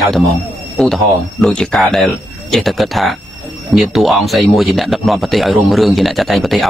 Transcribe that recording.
ឲ្យតែហ្មង។ ឧទាហរណ៍ដូចជាការដែលចេះតែគិតថាមានតួអង្គស្អីមួយជាអ្នកដឹកនាំប្រទេសឲ្យរុងរឿង ជាអ្នកចាត់ចែងប្រទេស។